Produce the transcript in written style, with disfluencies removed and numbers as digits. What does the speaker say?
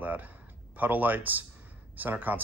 That puddle lights, center console.